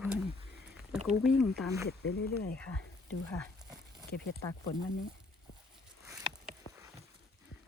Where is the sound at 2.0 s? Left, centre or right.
Left.